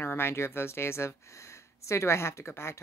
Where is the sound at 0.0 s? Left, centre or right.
Left.